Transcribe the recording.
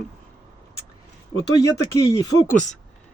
Ото є такий фокус.